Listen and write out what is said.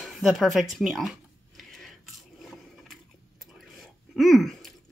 The perfect meal.